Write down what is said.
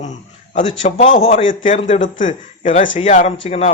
அது செவ்வாய் ஹோரையை தேர்ந்தெடுத்து ஏதாவது செய்ய ஆரம்பிச்சிங்கன்னா.